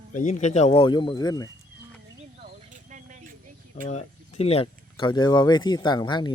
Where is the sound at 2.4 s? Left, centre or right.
Right.